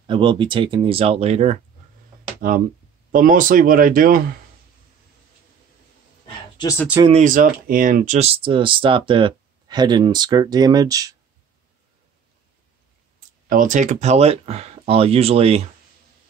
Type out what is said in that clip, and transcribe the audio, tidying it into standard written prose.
I will be taking these out later. But mostly what I do, just to tune these up and just to stop the head and skirt damage, I will take a pellet. I'll usually